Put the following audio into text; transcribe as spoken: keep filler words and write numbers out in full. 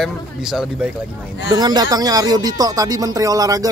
Bisa lebih baik lagi mainnya. Dengan datangnya Aryo Dito tadi, Menteri Olahraga.